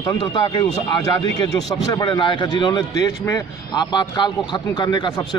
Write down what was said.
स्वतंत्रता के उस आज़ादी के जो सबसे बड़े नायक हैं, जिन्होंने देश में आपातकाल को ख़त्म करने का सबसे